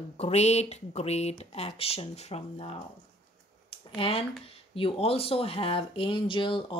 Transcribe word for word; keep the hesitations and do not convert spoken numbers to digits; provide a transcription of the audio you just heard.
Great, great action from now. And you also have Angel.